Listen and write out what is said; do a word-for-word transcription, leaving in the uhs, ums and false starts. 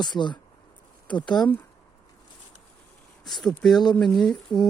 То там вступило мені у.